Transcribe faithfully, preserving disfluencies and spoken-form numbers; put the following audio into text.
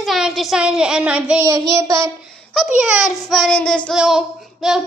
I've decided to end my video here, but hope you had fun in this little little.